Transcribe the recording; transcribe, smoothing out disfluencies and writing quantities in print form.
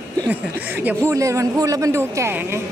อย่าพูดเลยมันพูดแล้วมันดูแก่ไง